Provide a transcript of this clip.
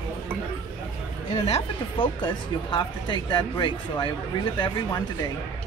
In an effort to focus, you have to take that break. So I agree with everyone today.